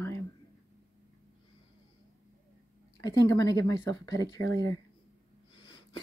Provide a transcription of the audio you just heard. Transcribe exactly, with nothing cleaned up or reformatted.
I think I'm gonna give myself a pedicure later.